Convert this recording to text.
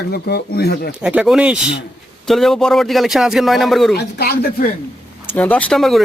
1,19,000। 1,19,000। চলে যাবো পরবর্তী কালেকশন, আজকে 9 নম্বর গরু। আজ কাক দেখবেন? না, 10 নম্বর গরু।